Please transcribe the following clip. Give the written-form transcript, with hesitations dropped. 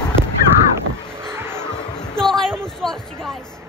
No, I almost lost you guys.